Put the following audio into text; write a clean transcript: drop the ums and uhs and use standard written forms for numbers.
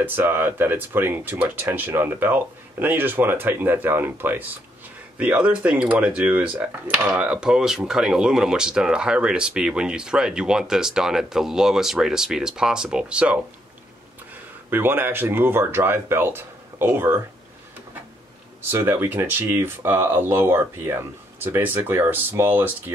that it's putting too much tension on the belt, and then you just want to tighten that down in place. The other thing you want to do is, opposed from cutting aluminum, which is done at a high rate of speed, when you thread, you want this done at the lowest rate of speed as possible. So we want to actually move our drive belt over so that we can achieve a low RPM. So basically our smallest gear.